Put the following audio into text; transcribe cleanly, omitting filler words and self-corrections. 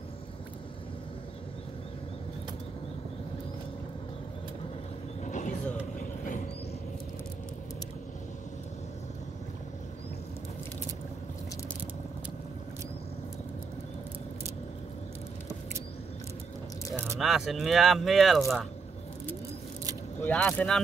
এখন আছেন মিয়া মেয়াল্লা কই আছেন?